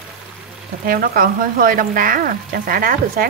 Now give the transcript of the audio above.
Thịt heo nó còn hơi hơi đông đá, Trang xả đá từ sáng.